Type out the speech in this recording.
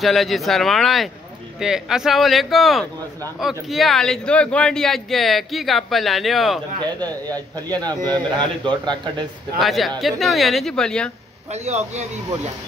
चलो जी सरवाना है ते अस्सलाम वालेकुम। ओ की हाल है? दो गुआंढी अज गए की गप लाने हो? जमशेद आज फलियां ना मेरे हाल दो ट्रक कड्डे। अच्छा कितने हो ने जी फलियां? फलियां हो गई 20 बोरियां।